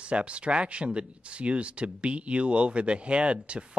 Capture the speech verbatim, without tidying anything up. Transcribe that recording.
Abstraction that's used to beat you over the head to